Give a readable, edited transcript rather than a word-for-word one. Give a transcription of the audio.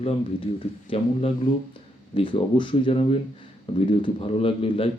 ভিডিওটি কেমন লাগলো লিখে অবশ্যই জানাবেন। ভিডিওটি ভালো লাগলে লাইক।